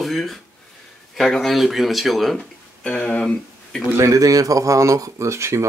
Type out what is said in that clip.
Uur ga ik dan eindelijk beginnen met schilderen. Ik moet alleen dit ding even afhalen nog. Dat is misschien wel.